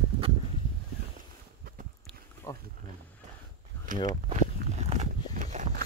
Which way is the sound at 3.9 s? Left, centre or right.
Right.